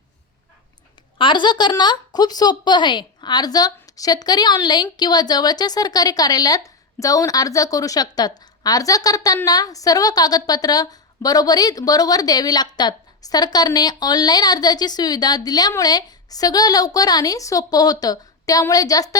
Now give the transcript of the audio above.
अर्ज करणं खूप सोपं आहे. अर्ज शेतकरी ऑनलाईन किंवा जवळच्या सरकारी कार्यालयात जाऊन अर्ज करू शकतात. अर्ज करताना सर्व कागदपत्र बरोबर द्यावी लागतात. सरकारने ऑनलाईन अर्जाची सुविधा दिल्यामुळे सगळं लवकर आणि सोपं होतं. त्यामुळे जास्त.